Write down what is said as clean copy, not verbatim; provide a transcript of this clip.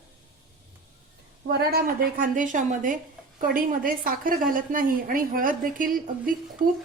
वराडामध्ये, खानदेशामध्ये कढीमध्ये साखर घालत नाही आणि हळद देखील अगदी खूप.